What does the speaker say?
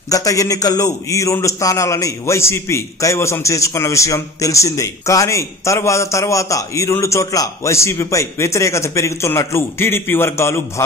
గత ఎన్నికల్లో ఈ రెండు స్థానాలని వైసీపీ కైవసం చేసుకున్న విషయం తెలిసిందే. కానీ తర్వాత తర్వాత ఈ రెండు చోట్ల వైసీపీపై వ్యతిరేకత పెరుగుతున్నట్లు టీడీపీ వర్గాలు.